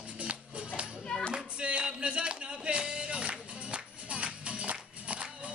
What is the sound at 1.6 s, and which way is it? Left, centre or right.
Music, right.